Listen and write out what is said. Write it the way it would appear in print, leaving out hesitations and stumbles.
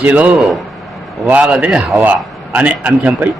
లో వాళ్ళదే హవా అనే అంశంపై.